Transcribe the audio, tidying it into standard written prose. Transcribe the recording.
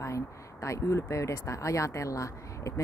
Tai ylpeydestä tai ajatella, että me